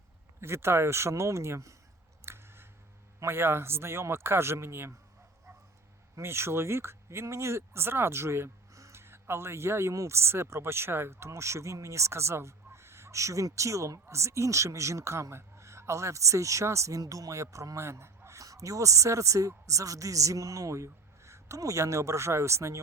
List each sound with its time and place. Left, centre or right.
0.4 s speech: right
2.2 s a sound: right
3.2 s speech: right
6.1 s speech: right
17.0 s speech: right